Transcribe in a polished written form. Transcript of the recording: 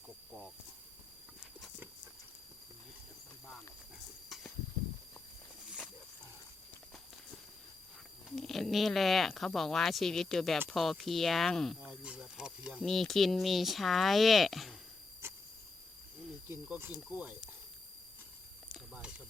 กกอก ชีวิตแบบบ้าน นี่แหละเขาบอกว่าชีวิตอยู่แบบพอเพียง ๆอยู่แบบพอเพียง มีกินมีใช้ ไม่มีกินก็กินกล้วย สบายส